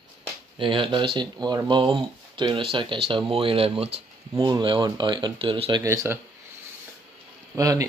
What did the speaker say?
Eihän tää sit varmaan on tylsä kesä muille, mut mulle on aika tylsä kesä. Vähän.